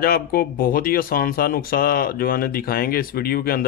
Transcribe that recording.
आपको बहुत ही आसान सा नुस्खा जो है ना दिखाएंगे इस वीडियो के अंदर।